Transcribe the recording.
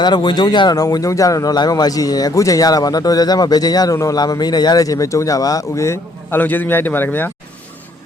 အဲ့တော့ဝင်ကျုံးကြတော့နော်ဝင်ကျုံးကြတော့နော် line ပေါ်မှာရှိရင်အခုချိန်ရတာပါနော်တော်ကြကြမှာဘယ်ချိန်ရတော့နော်လာမမေးနဲ့ရတဲ့ချိန်ပဲကျုံးကြပါ။ Okay အားလုံးကျေးဇူးများတင်ပါတယ်ခင်ဗျာ။